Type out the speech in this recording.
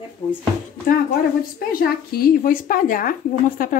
Depois. Então, agora eu vou despejar aqui e vou espalhar e vou mostrar pra